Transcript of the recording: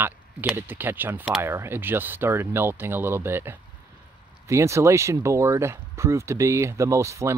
Get it to catch on fire. It just started melting a little bit. The insulation board proved to be the most flammable.